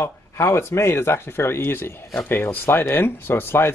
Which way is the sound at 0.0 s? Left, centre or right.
Left.